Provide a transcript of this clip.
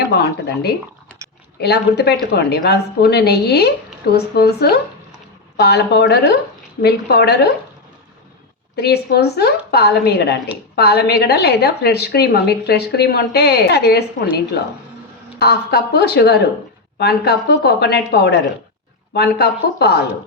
బాగుంటుందండి. ఇలా గుర్తుపెట్టుకోండి. 1 స్పూన్ నెయ్యి, 2 స్పూన్స్ పాల powder, milk powder, 3 spoons పాలమీగడ అండి. పాలమీగడ లేదా ఫ్రెష్ క్రీమ్, మీకు ఫ్రెష్ క్రీమ్ ఉంటే అది వేసుకోండి ఇంట్లో. Half cup sugar, 1 cup coconut powder, 1 cup పాలు.